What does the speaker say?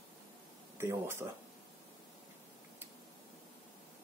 The author.